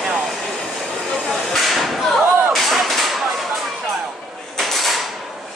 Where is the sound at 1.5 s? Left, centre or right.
Centre.